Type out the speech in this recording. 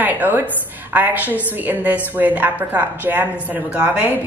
Oats. I actually sweeten this with apricot jam instead of agave.